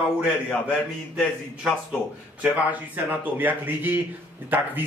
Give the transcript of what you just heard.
Aurelia, velmi intenzivní, často. Převáží se na tom jak lidi, tak.